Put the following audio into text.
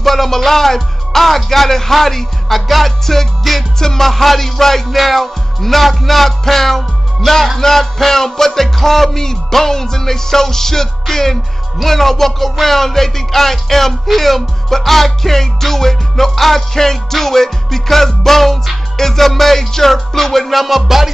But I'm alive. I got a hottie. I got to get to my hottie right now. Knock, knock, pound. Knock, knock, pound. But they call me Bones and they so shook in. When I walk around, they think I am him. But I can't do it. No, I can't do it. Because Bones is a major fluid. Now my body.